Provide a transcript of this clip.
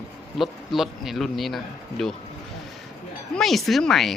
รถนี่รุ่นนี้นะ ดู ไม่ซื้อใหม่